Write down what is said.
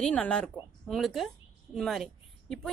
நல்லாயிருக்கும் உங்களுக்கு இந்த மாதிரி. இப்போ.